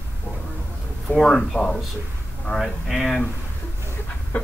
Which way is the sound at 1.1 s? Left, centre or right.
Centre.